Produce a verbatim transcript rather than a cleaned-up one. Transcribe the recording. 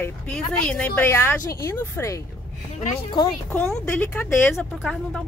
Pisa aí na embreagem e no freio. No, com, com delicadeza pro carro não dar um